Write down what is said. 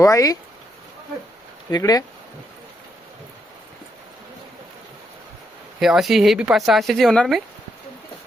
हो आई, इकडे. हे अशी हे बी 500-600ची होणार नाही.